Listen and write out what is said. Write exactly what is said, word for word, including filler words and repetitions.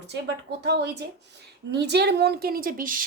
But কোথাও ওই যে নিজের মনকে নিজে বিশ্বাস।